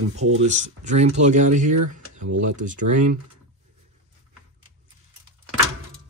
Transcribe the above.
And pull this drain plug out of here, and we'll let this drain.